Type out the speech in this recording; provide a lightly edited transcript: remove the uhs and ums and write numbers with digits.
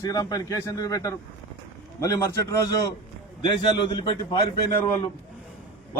శ్రీరామ్ పైన కేసు ఎందుకు పెట్టారు? మళ్ళీ మరుసటి రోజు దేశాలు వదిలిపెట్టి పారిపోయినారు వాళ్ళు.